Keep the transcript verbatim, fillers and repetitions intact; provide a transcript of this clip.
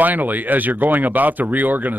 Finally, as you're going about the reorganization,